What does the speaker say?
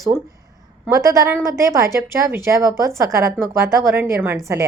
असून मतदारांमध्ये भाजपच्या विजयाबाबत सकारात्मक वातावरण निर्माण झाले.